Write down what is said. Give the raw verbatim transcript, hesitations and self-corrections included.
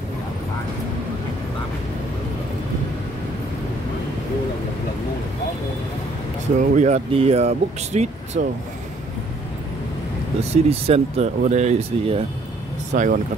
So we are at the uh, Book Street. So the city center over there is the uh, Saigon.